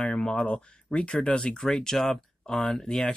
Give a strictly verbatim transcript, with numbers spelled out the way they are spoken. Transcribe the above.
Model. Recur does a great job on the action.